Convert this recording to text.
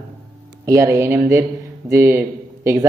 ইয়ার এএনএমদের যে এক্সাম।